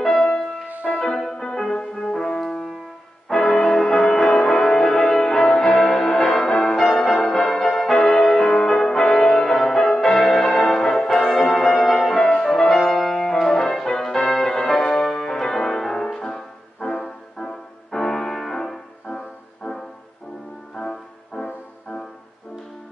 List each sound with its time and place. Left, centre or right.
0.0 s music: centre
19.0 s music: centre
21.5 s music: left